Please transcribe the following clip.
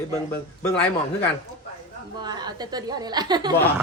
เบิ่งเบิ่งเบิ่งหลายหม่องคือกัน บ่เอาแต่ตัวเดียวนี่แหละ บ่